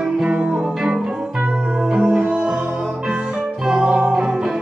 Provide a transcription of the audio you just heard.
Amour. Prends.